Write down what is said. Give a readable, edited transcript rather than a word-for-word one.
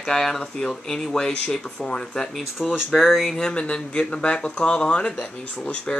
Guy onto the field any way, shape, or form. If that means foolish burying him and then getting him back with Call of the Haunted, that means foolish burying.